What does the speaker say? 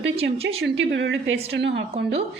1 ಚಮಚ ಶುಂಠಿ ಬೆಳ್ಳುಳ್ಳಿ ಪೇಸ್ಟನ್ನು ಹಾಕ್ಕೊಂಡು.